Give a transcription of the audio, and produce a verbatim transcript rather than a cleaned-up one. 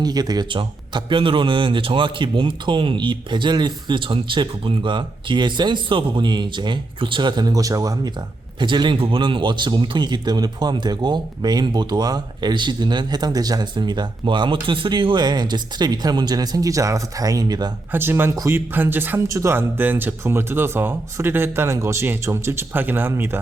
생기게 되겠죠. 답변으로는 이제 정확히 몸통 이 bezel-less 전체 부분과 뒤에 센서 부분이 이제 교체가 되는 것이라고 합니다. Bezel ring 부분은 워치 몸통이기 때문에 포함되고 메인보드와 엘시디는 해당되지 않습니다. 뭐 아무튼 수리 후에 이제 스트랩 이탈 문제는 생기지 않아서 다행입니다. 하지만 구입한 지 삼 주도 안 된 제품을 뜯어서 수리를 했다는 것이 좀 찝찝하기는 합니다.